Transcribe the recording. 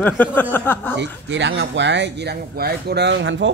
Chị Đặng Ngọc Huệ, chị Đặng Ngọc Huệ cô đơn hạnh phúc.